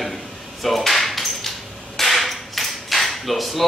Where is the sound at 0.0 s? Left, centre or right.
Centre.